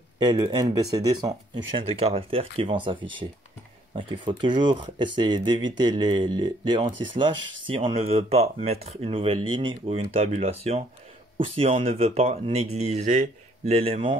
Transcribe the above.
Et le NBCD sont une chaîne de caractères qui vont s'afficher. Donc il faut toujours essayer d'éviter les anti-slash si on ne veut pas mettre une nouvelle ligne ou une tabulation, ou si on ne veut pas négliger l'élément.